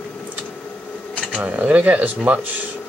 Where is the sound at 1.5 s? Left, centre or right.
Right.